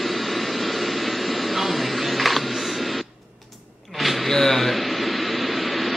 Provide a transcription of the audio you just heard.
Oh my goodness. Oh my god.